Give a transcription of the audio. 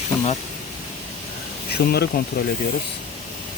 Şunlar. Şunları kontrol ediyoruz.